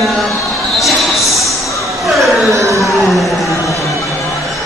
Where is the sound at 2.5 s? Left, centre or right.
Right.